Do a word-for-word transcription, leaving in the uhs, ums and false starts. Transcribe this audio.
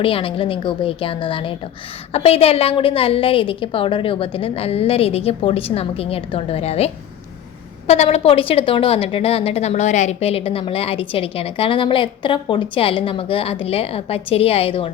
പൊടിയാണെങ്കിലും നിങ്ങൾക്ക് ഉപയോഗിക്കാവുന്നതാണ് കേട്ടോ. അപ്പോൾ ഇതെല്ലാം കൂടി നല്ല രീതിക്ക് പൗഡർ രൂപത്തിൽ നല്ല രീതിക്ക് പൊടിച്ച് നമുക്കിങ്ങ് എടുത്തുകൊണ്ട് വരാവേ. അപ്പോൾ നമ്മൾ പൊടിച്ചെടുത്തുകൊണ്ട് വന്നിട്ടുണ്ട്. എന്നിട്ട് നമ്മൾ ഒരു അരിപ്പയിലിട്ട് നമ്മൾ അരിച്ചെടുക്കുകയാണ്. കാരണം നമ്മൾ എത്ര പൊടിച്ചാലും നമുക്ക് അതിൽ പച്ചരി ആയതുകൊണ്ട്.